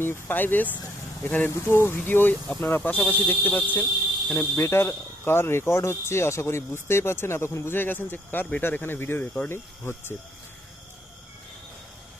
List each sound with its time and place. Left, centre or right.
0.0 s speech: left
1.5 s speech: left
4.6 s speech: left